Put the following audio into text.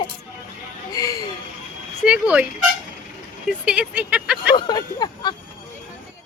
সে কই? সে।